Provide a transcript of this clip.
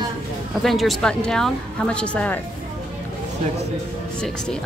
Avengers button down. How much is that? 60. 60.